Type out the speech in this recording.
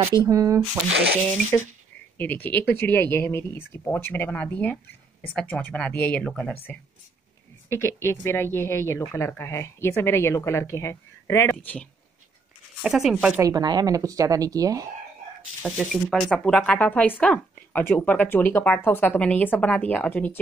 आती हूँ 1 सेकेंड। ये देखिए, एक तो चिड़िया ये है मेरी, इसकी पूंछ मैंने बना दी है, इसका चोंच बना दिया है येलो कलर से, ठीक है। एक मेरा ये है येलो कलर का है, ये सब मेरा येलो कलर के है। रेड देखिए, ऐसा सिंपल सा ही बनाया मैंने, कुछ ज़्यादा नहीं किया है, बस सिंपल सा पूरा काटा था इसका। और जो ऊपर का चोली का पार्ट था उसका तो मैंने ये सब बना दिया, और जो नीचे।